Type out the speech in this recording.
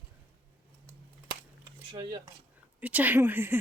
3 ay yakın. 3 ay mı?